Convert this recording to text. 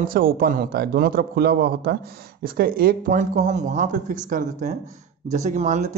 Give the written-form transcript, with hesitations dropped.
से ओपन होता है, दोनों तरफ खुला हुआ होता है। इसका एक पॉइंट को हम वहाँ पे फिक्स कर देते हैं, जैसे कि मान लेते हैं।